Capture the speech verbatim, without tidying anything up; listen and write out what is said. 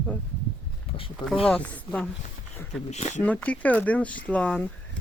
А що там Класно. Що там ще? Ну, тільки один шланг.